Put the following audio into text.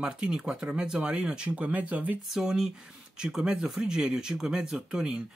Martini, 4,5 Marino, 5,5 Avezzoni, 5,5 Frigerio, 5,5 Tonin,